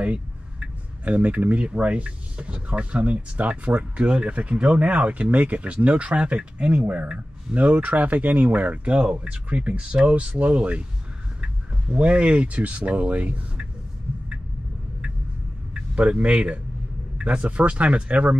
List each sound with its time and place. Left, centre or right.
0.0 s speech: right
15.9 s speech: right